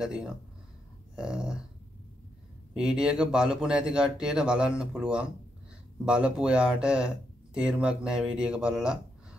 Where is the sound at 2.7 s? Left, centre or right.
Centre.